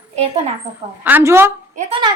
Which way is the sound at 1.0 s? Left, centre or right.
Centre.